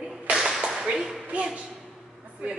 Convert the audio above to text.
Ready? Bench.